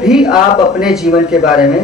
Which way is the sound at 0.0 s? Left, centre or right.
Centre.